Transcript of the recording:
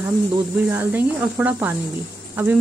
हम दूध भी डाल देंगे और थोड़ा पानी भी। अभी।